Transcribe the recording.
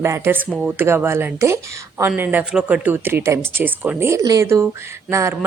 Batter స్మూత్గా అవ్వాలంటే on and ఆఫ్లో ఒక 2-3 టైమ్స్ చేసుకోండి. లేదు నార్మల్.